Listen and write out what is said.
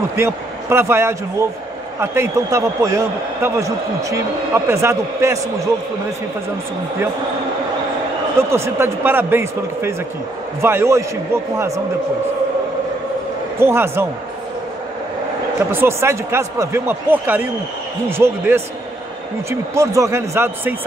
Tempo para vaiar de novo. Até então estava apoiando, estava junto com o time, apesar do péssimo jogo que o Fluminense vem fazendo no segundo tempo. Então a torcida está de parabéns pelo que fez aqui. Vaiou e xingou com razão depois. Com razão. Se a pessoa sai de casa para ver uma porcaria num jogo desse, um time todo desorganizado, sem